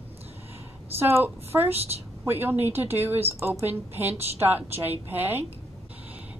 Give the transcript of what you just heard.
So first, what you'll need to do is open pinch.jpg.